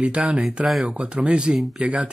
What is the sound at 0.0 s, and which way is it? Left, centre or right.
Speech, right.